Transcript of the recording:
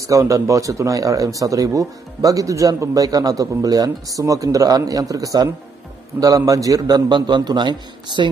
Diskaun dan baucar tunai RM1,000 bagi tujuan pembaikan atau pembelian semua kenderaan yang terkesan dalam banjir dan bantuan tunai.